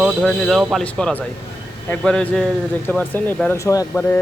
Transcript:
ধরে নিয়ে যাওয়া পালিশ করা যায়। একবারে যে দেখতে পাচ্ছেন এই ব্যারেল সহ একবারে।